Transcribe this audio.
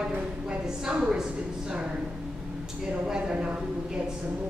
Where the summer is concerned, you know, whether or not we will get some more.